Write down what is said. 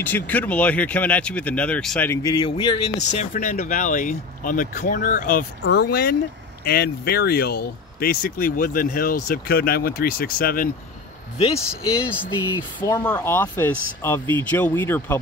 YouTube, Kuda Malloy here coming at you with another exciting video. We are in the San Fernando Valley on the corner of Irwin and Variel, basically Woodland Hills, zip code 91367. This is the former office of the Joe Weider